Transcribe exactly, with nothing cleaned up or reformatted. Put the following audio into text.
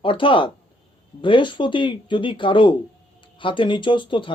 অর্থাৎ বৃহস্পতি যদি কারো হাতে নিচস্থ থাকে।